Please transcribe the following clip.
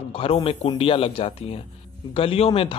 घरों में कुंडियां लग जाती हैं। गलियों में।